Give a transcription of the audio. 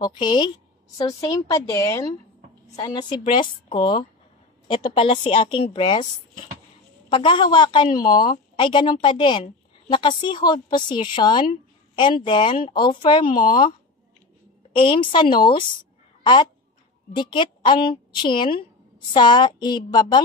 Okay? So, same pa din. Saan na si breast ko? Ito pala si aking breast. Paghahawakan mo, ay ganun pa din. Naka-C-hold position, and then offer mo, aim sa nose, at dikit ang chin sa ibabang.